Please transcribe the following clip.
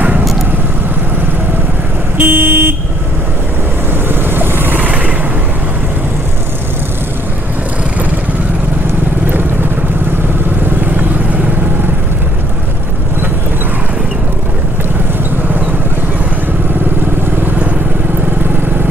(no speech)